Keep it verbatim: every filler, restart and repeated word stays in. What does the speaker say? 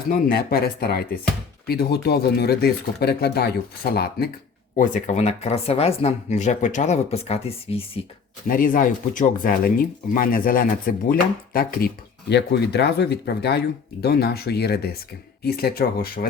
Не перестарайтесь. Підготовлену редиску перекладаю в салатник. Ось яка вона красивезна, вже почала випускати свій сік. Нарізаю пучок зелені, в мене зелена цибуля та кріп, яку відразу відправляю до нашої редиски. Після чого швиденько